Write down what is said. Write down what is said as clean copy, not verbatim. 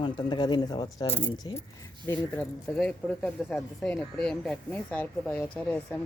ఉంటుంది కదా ఇన్ని సంవత్సరాల నుంచి. దీనికి పెద్దగా ఎప్పుడు పెద్ద శ్రద్ధ చేయను, ఎప్పుడు ఏం పెట్టను. ఈసారి ఇప్పుడు బయోచార్ వేసాం.